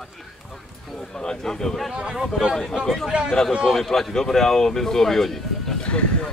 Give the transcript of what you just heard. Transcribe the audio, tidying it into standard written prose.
Platí, dobre. Dobre, ako, teraz on povie platí dobre a o minútu ho vyhodí.